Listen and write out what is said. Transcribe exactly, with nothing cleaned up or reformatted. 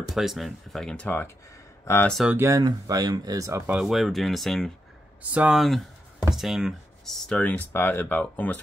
Placement, if I can talk. Uh, so again, volume is up all the way. We're doing the same song, same starting spot, about almost.